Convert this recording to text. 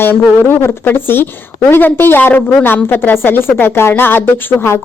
ಎಂಬುವರು ಹೊರತುಪಡಿಸಿ ಉಳಿದಂತೆ ಯಾರೊಬ್ಬರು ನಾಮಪತ್ರ ಸಲ್ಲಿಸದ ಕಾರಣ ಅಧ್ಯಕ್ಷರು ಹಾಗೂ